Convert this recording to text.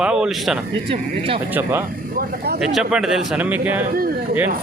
ఓలిస్టానా? HF. HF అంటే తెలుసా మీకు? ఏం?